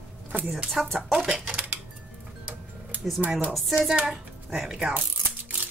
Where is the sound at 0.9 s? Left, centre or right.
Centre.